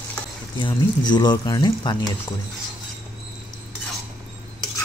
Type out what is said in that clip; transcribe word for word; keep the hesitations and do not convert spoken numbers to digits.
এতিয়া আমি জোলৰ কাৰণে পানী এড কৰিম।